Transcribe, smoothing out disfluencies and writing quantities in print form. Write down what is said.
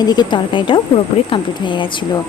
এদিকে তরকারিটাও পুরোপুরি কমপ্লিট হয়ে গেছিলো।